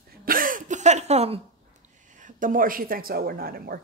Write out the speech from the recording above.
But the more she thinks, oh, we're not in work.